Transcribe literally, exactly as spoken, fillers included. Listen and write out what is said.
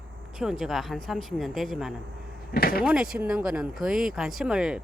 키운 지가 한 삼십 년 되지만은 정원에 심는 거는 거의 관심을.